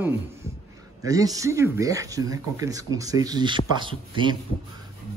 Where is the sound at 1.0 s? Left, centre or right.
Centre.